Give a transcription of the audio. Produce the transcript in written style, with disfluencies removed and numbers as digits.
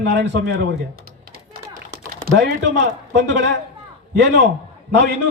ನಾರಾಯಣ ಸ್ವಾಮಿ ಅವರಿಗೆ. ದಯವಿಟ್ಟು ಬಂಧುಗಳೇ, ಏನು ನಾವು ಇನ್ನೂ.